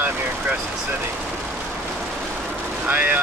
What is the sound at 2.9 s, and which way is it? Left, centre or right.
Speech, right.